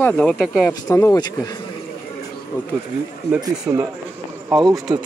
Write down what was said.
Ладно, вот такая обстановочка. Вот тут написано Алушта.